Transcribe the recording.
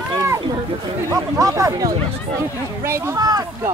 Ready to go.